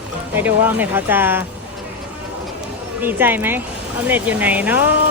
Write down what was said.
ไปดูว่าออมเล็ตเขาจะ ดีใจไหมออมเล็ตอยู่ไหนเนาะ